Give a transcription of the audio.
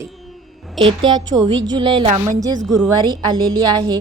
येत्या 24 जुलैला म्हणजेच गुरुवारी आलेली आहे.